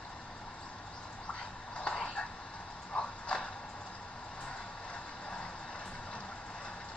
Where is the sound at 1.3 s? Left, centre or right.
Left.